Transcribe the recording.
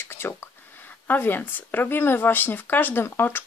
Kciuk. A więc robimy właśnie w każdym oczku.